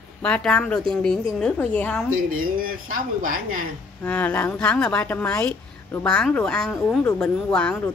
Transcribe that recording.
300 rồi tiền điện tiền nước rồi gì không? Tiền điện 67 ngàn. À, là một tháng là 300 mấy. Rồi bán rồi ăn uống rồi bệnh hoạn rồi.